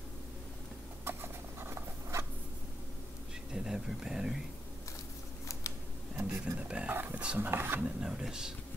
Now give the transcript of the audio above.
She did have her battery, and even the back, but somehow I didn't notice.